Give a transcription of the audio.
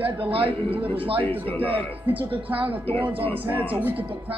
Dead to life and delivers life to the dead. He took a crown of thorns on his head so we could put crown.